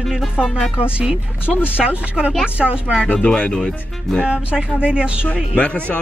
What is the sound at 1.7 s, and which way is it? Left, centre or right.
Speech, right.